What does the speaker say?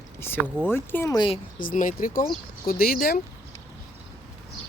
І сьогодні ми з Дмитриком куди йдемо?